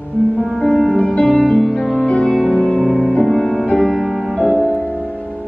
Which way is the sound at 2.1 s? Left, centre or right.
Centre.